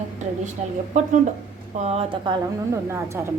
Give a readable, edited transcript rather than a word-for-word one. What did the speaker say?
ట్రెడిషనల్గా ఎప్పటి నుండో పాతకాలం నుండి ఉన్న ఆచారం.